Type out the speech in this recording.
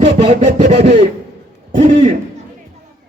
Bagbe kuri.